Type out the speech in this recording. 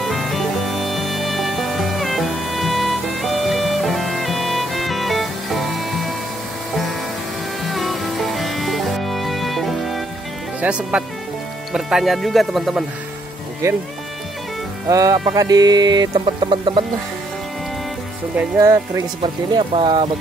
Saya sempat bertanya juga teman-teman, mungkin apakah di tempat teman-teman sungainya kering seperti ini apa?